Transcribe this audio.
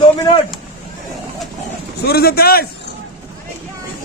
2 minute. सूर्य से तेज।